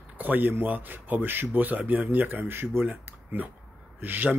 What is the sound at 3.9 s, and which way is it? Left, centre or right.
Speech, right.